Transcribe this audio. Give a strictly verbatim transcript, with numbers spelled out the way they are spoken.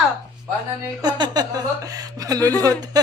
Bana ni ko, palulot. Malulot.